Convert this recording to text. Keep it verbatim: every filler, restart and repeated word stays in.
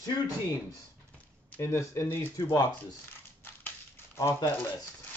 Two teams in this in these two boxes off that list.